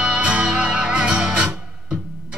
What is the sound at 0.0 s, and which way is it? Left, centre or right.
Music, right.